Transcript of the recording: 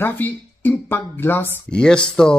Rafi Impact Glass. Jest to